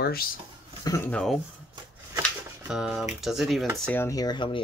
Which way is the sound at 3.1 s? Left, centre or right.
Centre.